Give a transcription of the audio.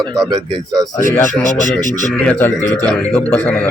ताब्यात घ्यायचा असेल, अरे याच मोबाईलवर तुमची मीडिया चालते इथं, गप्प बसा ना.